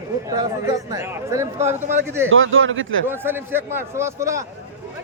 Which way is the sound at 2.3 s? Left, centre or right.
Right.